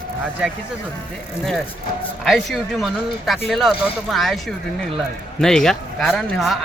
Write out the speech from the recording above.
हा जॅकीच होतं ते, म्हणजे ICUT म्हणून टाकलेला होता तो, पण ICUT निघला नाही. नाही का? कारण हा.